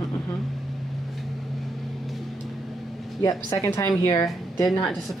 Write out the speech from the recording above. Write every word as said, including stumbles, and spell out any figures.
Mm-hmm. Yep, second time here, did not disappoint.